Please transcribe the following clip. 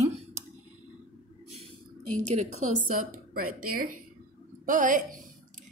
And get a close-up right there. But